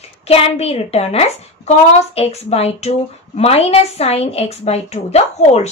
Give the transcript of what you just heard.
Can be written as cos x by 2 minus sin x by 2 the whole.